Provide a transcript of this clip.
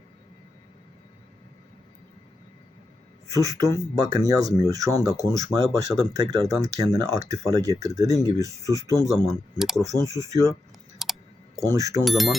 Sustum. Bakın yazmıyor. Şu anda konuşmaya başladım. Tekrardan kendini aktif hale getir. Dediğim gibi sustuğum zaman mikrofon susuyor. Konuştuğum zaman